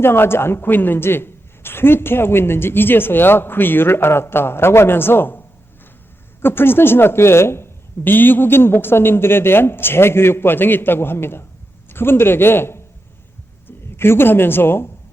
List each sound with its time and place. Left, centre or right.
0.0 s a woman's voice: left
6.4 s a woman's voice: left